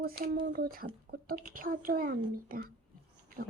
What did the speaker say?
세모로 잡고 또 펴줘야 합니다.